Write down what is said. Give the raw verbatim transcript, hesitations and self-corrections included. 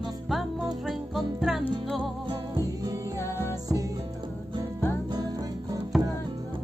Nos vamos reencontrando. Y así todos nos vamos reencontrando.